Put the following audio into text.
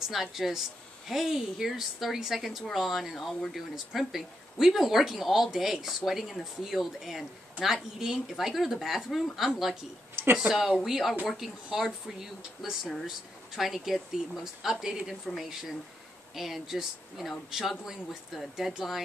It's not just, hey, here's 30 seconds we're on and all we're doing is primping. We've been working all day, sweating in the field and not eating. If I go to the bathroom, I'm lucky. So we are working hard for you listeners, trying to get the most updated information and just, you know, juggling with the deadline.